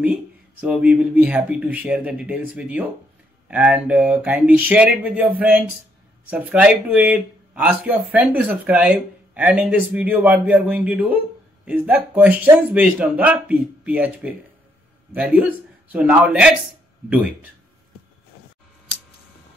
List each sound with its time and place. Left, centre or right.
0.0 s speech: centre